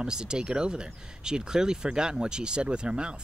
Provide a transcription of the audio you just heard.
To take it over there. She had clearly forgotten what she said with her mouth.